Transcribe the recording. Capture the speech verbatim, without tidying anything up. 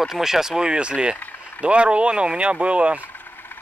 Вот мы сейчас вывезли. Два рулона у меня было.